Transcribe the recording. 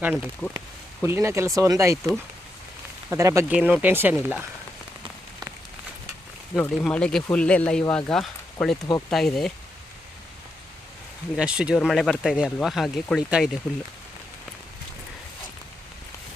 ಕಾಣಬೇಕು. ಹುಲ್ಲಿನ ಕೆಲಸ ಒಂದಾಯಿತು, ಅದರ ಬಗ್ಗೆ ಏನೂ ಟೆನ್ಷನ್ ಇಲ್ಲ. ನೋಡಿ, ಮಳೆಗೆ ಹುಲ್ಲೆಲ್ಲ ಇವಾಗ ಕೊಳೆತು ಹೋಗ್ತಾ ಇದೆ. ಅಂದರೆ ಅಷ್ಟು ಜೋರು ಮಳೆ ಬರ್ತಾ ಇದೆ ಅಲ್ವಾ, ಹಾಗೆ ಕೊಳಿತಾ ಇದೆ ಹುಲ್ಲು.